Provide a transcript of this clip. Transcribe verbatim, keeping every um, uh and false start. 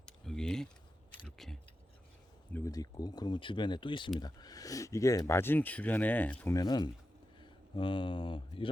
여기 이렇게 여기도 있고, 그러면 주변에 또 있습니다. 이게 마진 주변에 보면은 어 이런.